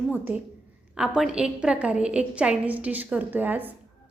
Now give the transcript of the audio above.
होते. आपण एक प्रकारे एक चायनीज डिश करतोय आज.